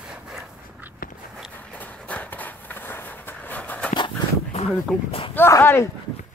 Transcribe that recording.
Nu er det god. Allez.